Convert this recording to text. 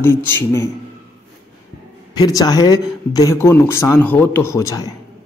छीने, फिर चाहे देह को नुकसान हो तो हो जाए।